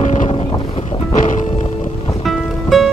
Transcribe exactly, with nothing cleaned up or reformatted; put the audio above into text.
(no speech)